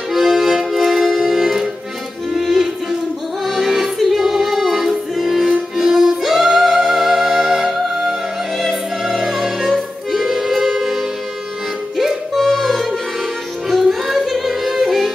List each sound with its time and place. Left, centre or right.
0.1 s accordion: centre
2.4 s music: centre
12.4 s music: centre